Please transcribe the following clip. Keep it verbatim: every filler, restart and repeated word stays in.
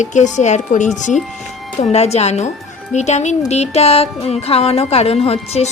কে share করেছি, তোমরা জানো। ভিটামিন ডিটা খাওয়ানো কারণ হচ্ছে।